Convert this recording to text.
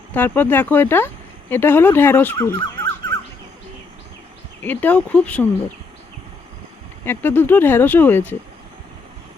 তারপর দেখো এটা এটা হলো ঢ্যাঁড়স ফুল, এটাও খুব সুন্দর। একটা দুটো ঢ্যাঁড়সও হয়েছে।